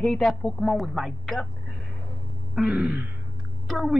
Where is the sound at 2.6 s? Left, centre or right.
Centre.